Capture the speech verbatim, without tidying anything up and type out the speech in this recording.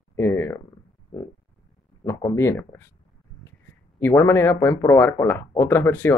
eh, nos conviene, pues. Igual manera pueden probar con las otras versiones.